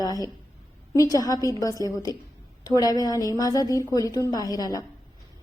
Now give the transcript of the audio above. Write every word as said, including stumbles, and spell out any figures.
आहे. मी चहा पीत बसले होते. थोड्या वेळाने माझा धीर खोलीतून बाहेर आला.